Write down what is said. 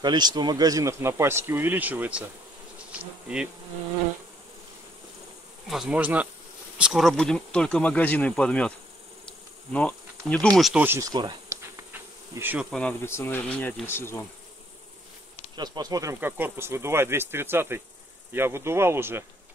Количество магазинов на пасеке увеличивается. И, возможно, скоро будем только магазины под мед. Но не думаю, что очень скоро. Еще понадобится, наверное, не один сезон. Сейчас посмотрим, как корпус выдувает. 230-й я выдувал уже.